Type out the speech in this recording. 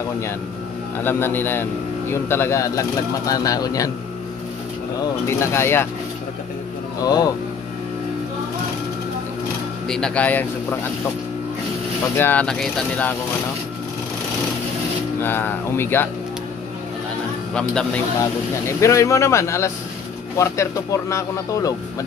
Ako niyan. Alam na nila yan. Yun talaga, laglag mata na ako niyan. Oo, hindi na kaya. Oo. Hindi na kaya yung sobrang antok. Pag nakita nila akong ano, na umiga, wala na, ramdam na yung pagod niyan. Eh, biruin mo naman, alas 3:45 na ako natulog.